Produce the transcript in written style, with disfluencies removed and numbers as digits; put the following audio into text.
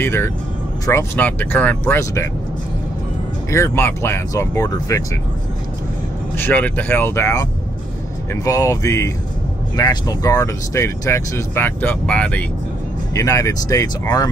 Either. Trump's not the current president. Here's my plans on border fixing. Shut it the hell down. Involve the National Guard of the state of Texas, backed up by the United States Army.